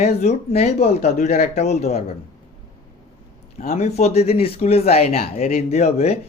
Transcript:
ঝুট নেই বলতা, দুইটার একটা বলতে পারবেন। আমি প্রতিদিন স্কুলে যাই না, এর হিন্দি হবে।